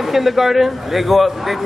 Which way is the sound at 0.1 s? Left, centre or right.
Centre.